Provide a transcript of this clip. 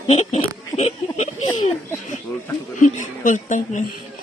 Full tank na. Full tank na.